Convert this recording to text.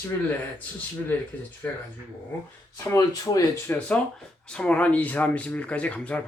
10일 내, 70일 내 이렇게 제출해가지고 3월 초에 제출해서 3월 한 20, 30일까지 감사를.